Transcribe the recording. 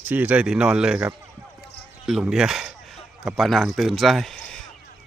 ชี้ใจที่นอนเลยครับ ลุงเดีย กับปานางตื่นสาย